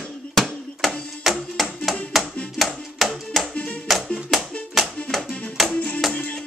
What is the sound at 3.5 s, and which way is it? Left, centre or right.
Music, left.